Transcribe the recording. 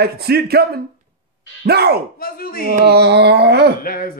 I can see it coming. No! Lazuli!